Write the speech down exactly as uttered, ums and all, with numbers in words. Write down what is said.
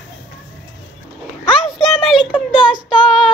अस्सलाम वालेकुम दोस्तों।